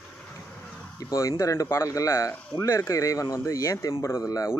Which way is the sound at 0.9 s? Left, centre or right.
Left.